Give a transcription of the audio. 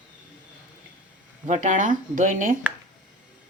વટાણા ધોઈને.